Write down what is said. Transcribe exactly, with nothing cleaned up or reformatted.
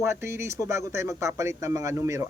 three days po bago tayo magpapalit ng mga numero.